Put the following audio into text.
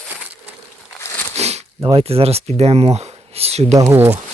Давайте зараз підемо сюди.